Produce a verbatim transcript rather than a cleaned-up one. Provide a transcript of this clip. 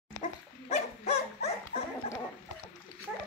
(no speech)